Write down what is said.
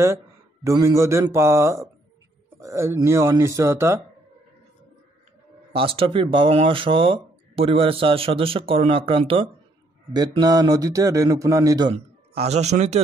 ডোমিঙ্গোদের পাওয়া নিয়ে অনিশ্চয়তা। আশরাফির বাবা মা সহ পরিবারের 4 সদস্য করোনা আক্রান্ত। বেতনা নদীতে রেণুপোনা নিধন। আশাশুনিতে।